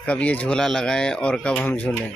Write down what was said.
कब ये झूला लगाएं और कब हम झूलें।